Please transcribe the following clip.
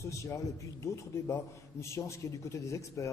Sociale, et puis d'autres débats, une science qui est du côté des experts.